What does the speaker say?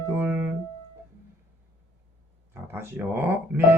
둘. 자, 다시요. 미.